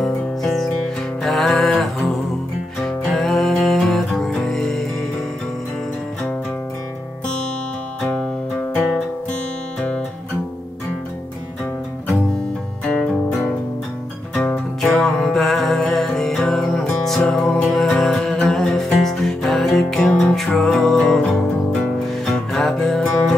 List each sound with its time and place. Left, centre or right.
0.0 s music: centre
8.0 s music: centre
9.8 s music: centre
14.8 s music: centre